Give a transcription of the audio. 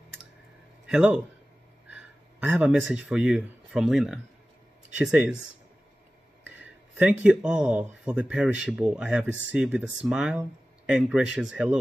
Hello, I have a message for you from Lena. She says, "Thank you all for the perishable I have received with a smile and gracious hello.